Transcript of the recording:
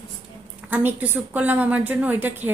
আমি একটু স্যুপ করলাম আমার জন্য, ওইটা খেয়ে।